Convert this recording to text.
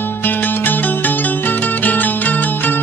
(no speech)